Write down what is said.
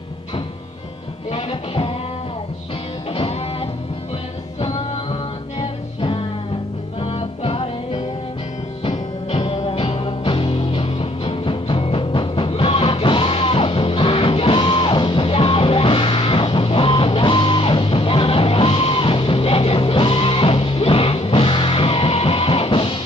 In a patch where the sun never shines, my body shivers around. My girl, don't lie for me. Tell me where did you sleep last night?